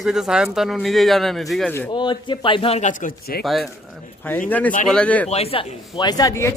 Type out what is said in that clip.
করছে সায়ন্তনু নিজেই জানে না, ঠিক আছে। ও হচ্ছে পাইপ ভাঙার কাজ করছে। ফাইন জানিস কলেজে পয়সা দিয়ে।